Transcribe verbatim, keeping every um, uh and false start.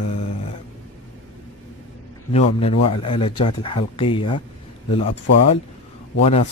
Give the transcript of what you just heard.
نوع من أنواع العلاجات الحلقية للأطفال، وأنا.